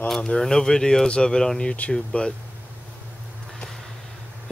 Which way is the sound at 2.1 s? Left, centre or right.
Left.